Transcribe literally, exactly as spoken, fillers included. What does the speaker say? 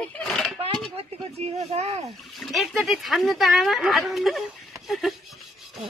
पानी कतिको चिसो छ। एकचोटि छान्नु त आमा।